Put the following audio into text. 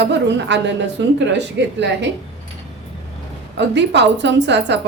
भरून आलं लसूण क्रश घेतलं आहे. अगदी पाव चमचाच आपण.